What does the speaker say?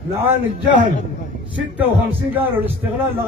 نعاني الجهل. 56 قالوا الاستقلال.